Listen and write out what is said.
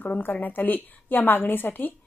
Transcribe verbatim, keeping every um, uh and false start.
कडून करण्यात आली. या मागणीसाठी.